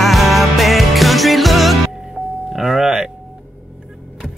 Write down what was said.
I bet country look. All right.